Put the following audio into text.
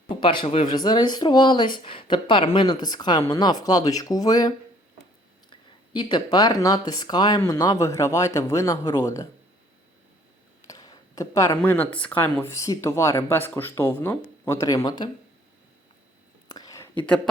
По-перше, ви вже зареєструвались. Тепер ми натискаємо на вкладочку "Ви". І тепер натискаємо на "Вигравайте винагороди". Тепер ми натискаємо "Всі товари безкоштовно", "Отримати". І тепер.